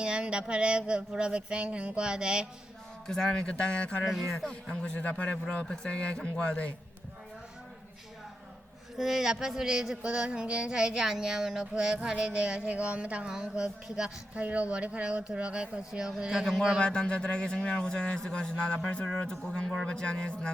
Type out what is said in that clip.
나팔을 불어 백성에게 경고하되. 그 사람이 그 땅에 칼을 위한 것이요 나팔을 불어 백성에게 경고하되. 그들이 나팔 소리를 듣고도 정신을 차리지 아니하므로 그의 칼이 네게 즐거워함을 당하고 그 피가 자기 머리카락으로 돌아갈 것이요. 그가 경고를 받았던 자들에게 생명을 보존하였을 것이나 나팔 소리를 듣고 경고를 받지 아니하였으나.